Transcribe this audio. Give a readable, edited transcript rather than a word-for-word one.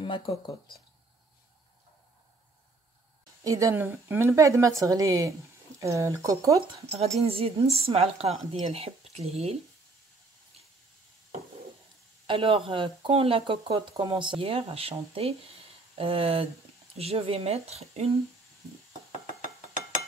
Ma cocotte. إذا من بعد ما تغلي الكوكوط غادي نزيد نص معلقه ديال حبه الهيل. Alors quand la cocotte commence à chanter, je vais mettre une.